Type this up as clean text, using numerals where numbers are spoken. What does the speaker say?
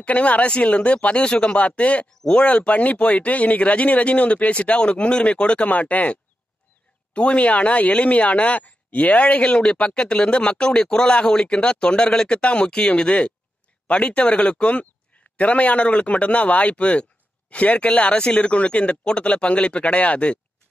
ஏற்கனவே அரசியல் இருந்து பதவி சுகம் பார்த்து ஊழல் பண்ணி போயிட்டு இன்னைக்கு ரஜினி ரஜினி வந்து பேசிட்டா உனக்கு முன்னுரிமை கொடுக்க மாட்டேன். தூய்மையான எளிமையான ஏழைகளுடைய பக்கத்திலிருந்து மக்களுடைய குரலாக ஒலிக்கின்ற தொண்டர்களுக்குத்தான் முக்கியம் இது. படித்தவர்களுக்கும் திறமையானவர்களுக்கு மட்டும்தான் வாய்ப்பு. ஏற்கனவே அரசியல் இருக்கிறவங்களுக்கு இந்த கூட்டத்தில் பங்களிப்பு கிடையாது.